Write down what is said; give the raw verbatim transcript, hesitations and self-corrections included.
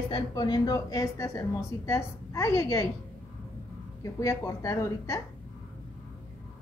Estar poniendo estas hermositas, ay, ay, ay, que fui a cortar ahorita.